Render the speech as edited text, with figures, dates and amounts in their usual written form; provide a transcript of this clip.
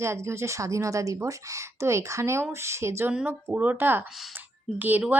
আজকে হচ্ছে স্বাধীনতা দিবস, তো এখানেও সেজন্য পুরোটা গেরুয়া।